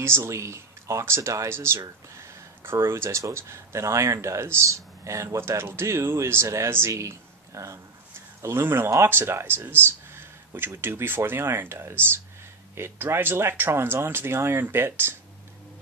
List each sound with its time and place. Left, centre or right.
0.0 s speech: right